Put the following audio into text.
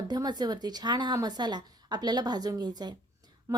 मध्यम आचेवरती छान हा मसाला आपल्याला भाजून घ्यायचा आहे.